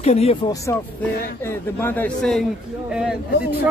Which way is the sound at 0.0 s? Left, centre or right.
Left.